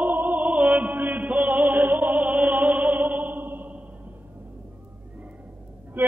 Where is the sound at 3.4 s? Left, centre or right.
Right.